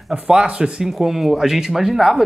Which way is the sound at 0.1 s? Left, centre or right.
Right.